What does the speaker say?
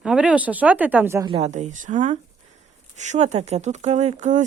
Гаврюша, що ти там заглядаєш, га? Що таке? Тут коли.